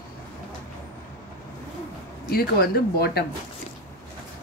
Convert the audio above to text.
இதுக்கு வந்து பாட்டம்.